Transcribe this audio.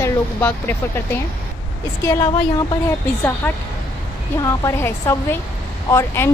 लोग बाग प्रेफर करते हैं। इसके अलावा यहाँ पर है पिज़्ज़ा हट, यहाँ पर है सबवे और एम।